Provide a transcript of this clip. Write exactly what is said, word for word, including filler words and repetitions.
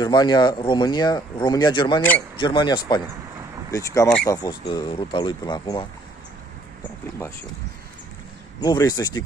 Germania, România, România, Germania, Germania, Spania. Deci cam asta a fost uh, ruta lui până acum. Da, plimbat și el. Nu vrei să știi.